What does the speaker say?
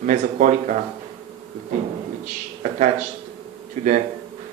Mesocolica, which attached to the